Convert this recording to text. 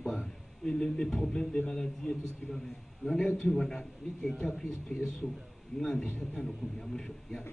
Indwara. Et les problèmes des maladies et tout ce qui va avec. Noneho tubibona n'igihe cya Kristo Yesu, umwanzi Satani ukuntu.